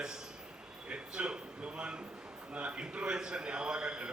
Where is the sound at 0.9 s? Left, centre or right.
Right.